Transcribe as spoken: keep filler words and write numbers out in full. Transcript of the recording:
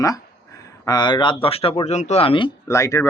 না। আর রাত দশটা পর্যন্ত আমি লাইটের।